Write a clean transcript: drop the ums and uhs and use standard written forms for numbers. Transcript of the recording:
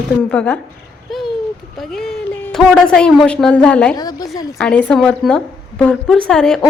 तुम्ही बघा. पप्पा गेले. थोडासा इमोशनल झालाय. दादा, बस झाली. आणि समर्थनं भरपूर सारे.